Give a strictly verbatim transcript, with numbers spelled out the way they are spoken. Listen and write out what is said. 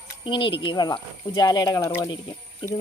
ഇങ്ങനെ ഇരിക്കും ഈ വെള്ളം, ഉജാലയുടെ കളർ പോലെ ഇരിക്കും. ഇത്.